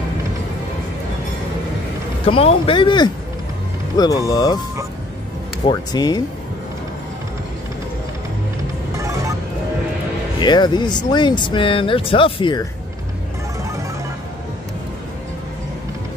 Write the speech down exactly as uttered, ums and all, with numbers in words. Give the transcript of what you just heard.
Come on, baby. Little love. fourteen. Yeah, these links, man, they're tough here.